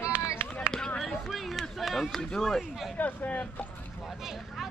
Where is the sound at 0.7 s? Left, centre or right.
Left.